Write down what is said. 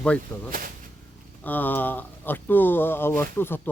ಇತ್ತದು. ಅಷ್ಟು ಅವು ಅಷ್ಟು ಸತ್ತು.